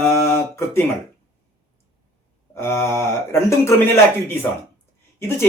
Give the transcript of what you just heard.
കൃത്യങ്ങൾ രണ്ടും criminal activities ആണ്. ഇത്.